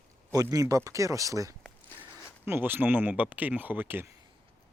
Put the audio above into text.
Одні бабки росли, ну, в основному бабки й моховики.